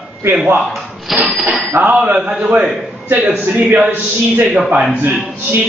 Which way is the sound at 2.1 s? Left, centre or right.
Right.